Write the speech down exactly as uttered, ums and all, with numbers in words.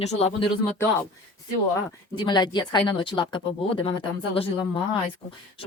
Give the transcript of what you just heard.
Що лапу не розмотав. Все, Ді молодець, хай на ніч лапка побуде. Мама там заложила майську, щоб.